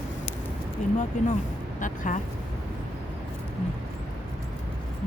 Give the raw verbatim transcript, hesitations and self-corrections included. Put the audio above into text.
เห็นว่าพี่น้องตัดขา นี่